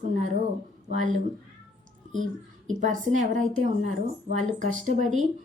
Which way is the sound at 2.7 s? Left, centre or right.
Right.